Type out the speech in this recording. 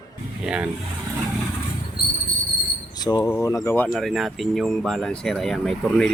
Ayan. So nagawa na rin natin yung balancer. Ayan, may tornilyo.